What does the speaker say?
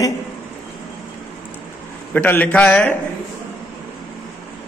बेटा लिखा है।